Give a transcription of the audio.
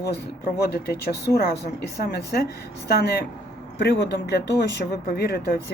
проводите часу разом, і саме це стане приводом для того, що ви повірите оці.